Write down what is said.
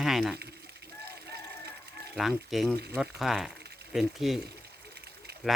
ให้นะ หลังเก๋งรถข้าเป็นที่